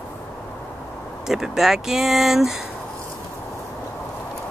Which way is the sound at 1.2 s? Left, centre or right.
Centre.